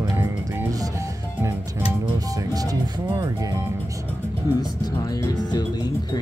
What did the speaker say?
Playing these Nintendo 64 games. Who's tired, silly, and